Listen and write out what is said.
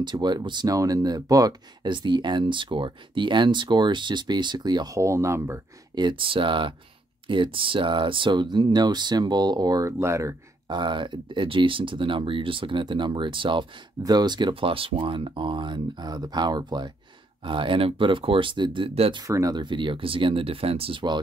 To what's known in the book as the end score. The end score is just basically a whole number. It's so no symbol or letter adjacent to the number. You're just looking at the number itself. Those get a +1 on the power play. But of course, that's for another video because, again, the defense as well.